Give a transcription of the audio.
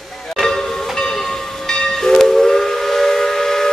(no speech)